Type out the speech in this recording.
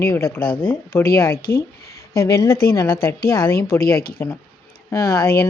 விடக்கூடாது, பொடியாக்கி வெல்லத்தையும் நல்லா தட்டி அதையும் பொடியாக்கிக்கணும்.